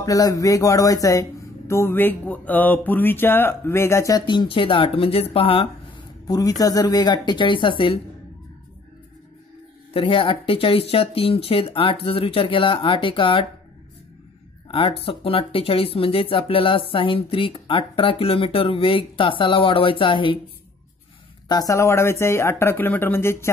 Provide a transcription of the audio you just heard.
आपल्याला वेग वाढवायचा आहे तो वेग पूर्वीच्या वेगाच्या 3/8, म्हणजेच पहा पूर्वीचा जर वेग 48 असेल तर ह्या 48च्या 3/8 जर विचार केला, 8 1 8, 8 सक्कून 48, म्हणजेच आपल्याला सायंत्रिक 18 किलोमीटर वेग तासाला वाढवायचा आहे. तासाला वाढवायचा आहे 18 किलोमीटर म्हणजे.